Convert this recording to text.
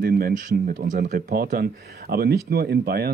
Den Menschen, mit unseren Reportern, aber nicht nur in Bayern.